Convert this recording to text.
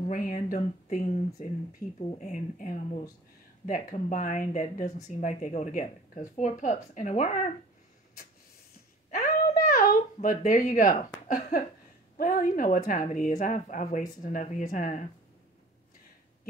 Random things and people and animals that combine that doesn't seem like they go together. Because 4 pups and a worm, I don't know. But there you go. Well, you know what time it is. I've wasted enough of your time.